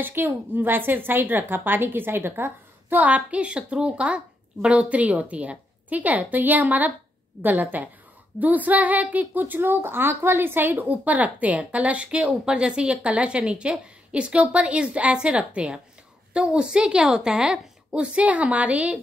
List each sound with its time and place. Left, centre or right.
0.0 s a woman's voice: right